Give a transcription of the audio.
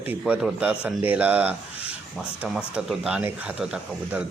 टिपत होता संडेला. मस्त मस्त तो दाणे खात होता कबूतर.